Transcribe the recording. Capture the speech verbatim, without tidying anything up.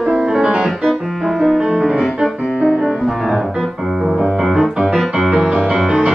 (no speech)